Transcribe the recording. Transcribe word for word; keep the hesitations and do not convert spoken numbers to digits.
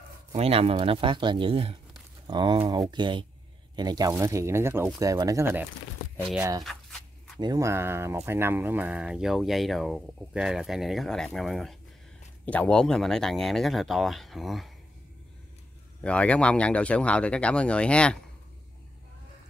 Mấy năm mà nó phát lên dữ. Ồ, ok. Cây này trồng nó thì nó rất là ok và nó rất là đẹp. Thì à, nếu mà một hai năm nữa mà vô dây đồ ok là cây này rất là đẹp nha mọi người. Cái chậu bốn thôi mà nó tàn ngang nó rất là to. Đó. Rồi rất mong nhận được sự ủng hộ từ tất cả mọi người ha.